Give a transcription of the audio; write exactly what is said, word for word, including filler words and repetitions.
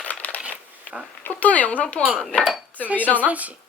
포토는 영상 통화는 안 돼요? 지금 일어나? 세 시.